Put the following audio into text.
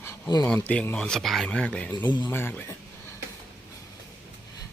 ห้องนอนเตียงนอนสบายมากเลย นุ่มมากเลย